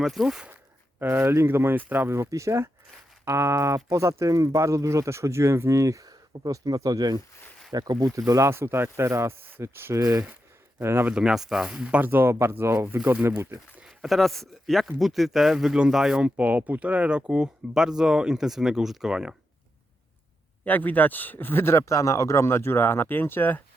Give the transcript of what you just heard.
Link do mojej Stravy w opisie. A poza tym bardzo dużo też chodziłem w nich po prostu na co dzień, jako buty do lasu, tak jak teraz, czy nawet do miasta. Bardzo, bardzo wygodne buty. A teraz jak buty te wyglądają po półtora roku bardzo intensywnego użytkowania. Jak widać, wydreptana ogromna dziura na pięcie.